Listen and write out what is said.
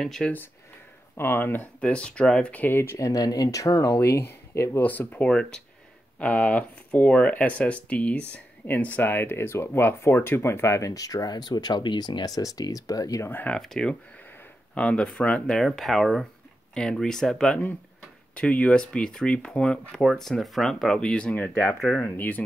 Inches on this drive cage, and then internally it will support 4 SSDs inside as well. Well, 4 2.5-inch drives, which I'll be using SSDs, but you don't have to. On the front there, power and reset button, 2 USB 3 ports in the front, but I'll be using an adapter and using